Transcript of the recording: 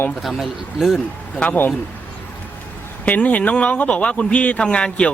ก็ทำให้ลื่น ครับผม เห็นน้องๆเขาบอกว่าคุณพี่ทำงานเกี่ยว